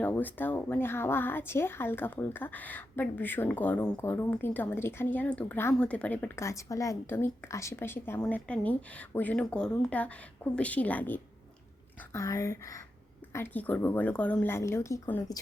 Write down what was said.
অবস্থাও মানে হাওয়া আছে হালকা ফুলকা, বাট ভীষণ গরম গরম। কিন্তু আমাদের এখানে জানো তো গ্রাম হতে পারে, বাট গাছপালা একদমই আশেপাশে তেমন একটা নেই, ওই জন্য গরমটা খুব বেশি লাগে। আর আর কী করবো বলো, গরম লাগলেও কি কোনো কিছু।